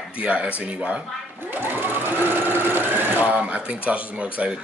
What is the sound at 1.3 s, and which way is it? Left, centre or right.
Sewing machine, right.